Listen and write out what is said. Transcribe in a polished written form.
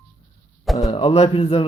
Allah hepinizden